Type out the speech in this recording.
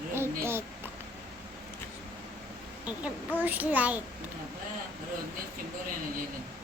Bush light.